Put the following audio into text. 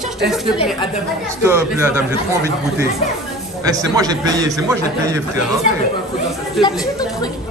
S'il te plaît, Adam. S'il te plaît, Adam, j'ai trop envie de goûter. Eh, c'est moi, j'ai payé, c'est moi, j'ai payé, frère. Il a tué ton truc.